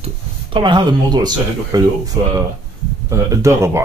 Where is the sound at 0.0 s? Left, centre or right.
Centre.